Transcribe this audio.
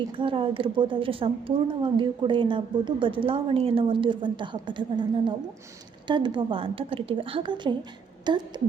ವಿಕಾರ ಆಗಿರ್ಬೋದು, ಆದರೆ ಸಂಪೂರ್ಣವಾಗಿಯೂ ಕೂಡ ಏನಾಗ್ಬೋದು, ಬದಲಾವಣೆಯನ್ನು ಹೊಂದಿರುವಂತಹ ಪದಗಳನ್ನು ನಾವು ತದ್ಭವ ಅಂತ ಕರಿತೀವಿ. ಹಾಗಾದರೆ ತತ್.